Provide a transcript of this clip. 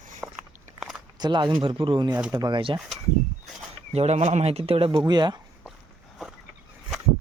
चला, अजून भरपूर रोवणी आपल्या बघायच्या. जेवढ्या मला माहिती तेवढ्या बघूया.